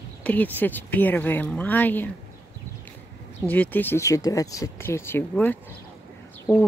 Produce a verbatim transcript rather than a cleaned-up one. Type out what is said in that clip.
тридцать первое мая две тысячи двадцать третий год.